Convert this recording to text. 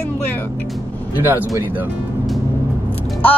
Luke. You're not as witty though.